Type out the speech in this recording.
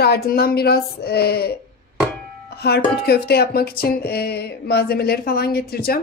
Ardından biraz harput köfte yapmak için malzemeleri falan getireceğim.